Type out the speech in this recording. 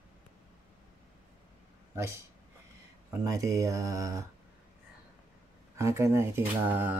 Đây, con này thì hai cái này thì là.